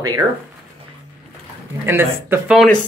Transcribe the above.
Elevator. And the phone is